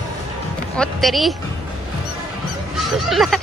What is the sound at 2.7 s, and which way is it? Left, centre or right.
Honk, centre.